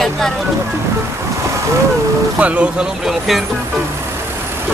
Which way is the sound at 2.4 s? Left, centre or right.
Centre.